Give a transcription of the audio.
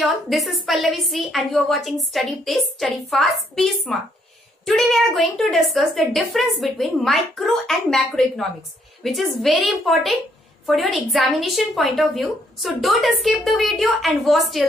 All, this is Pallavi Sri and you are watching Study Place, Study Fast, Be Smart. Today we are going to discuss the difference between micro and macroeconomics, which is very important for your examination point of view. So don't skip the video and watch till